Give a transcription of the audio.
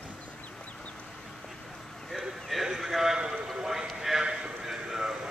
Ed's the guy with the white cap and